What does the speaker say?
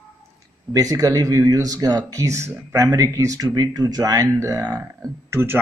Basically, we use keys, primary keys to join